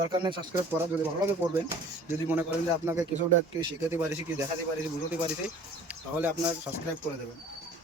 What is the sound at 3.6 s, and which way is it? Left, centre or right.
Speech, centre.